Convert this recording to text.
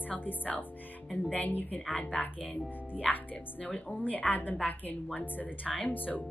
Healthy Self, and then you can add back in the actives. And I would only add them back in once at a time. So